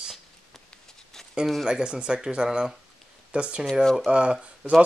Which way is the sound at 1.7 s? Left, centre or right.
Centre.